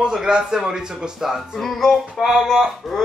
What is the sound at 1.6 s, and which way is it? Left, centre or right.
A woman's voice, centre.